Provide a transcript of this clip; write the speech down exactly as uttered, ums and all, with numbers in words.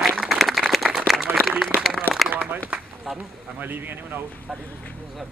I might be leaving someone out, though, am I? Pardon? Am I leaving anyone out?